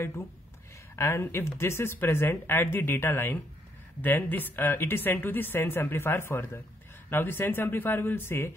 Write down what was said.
2, and if this is present at the data line, then this it is sent to the sense amplifier further. Now the sense amplifier will say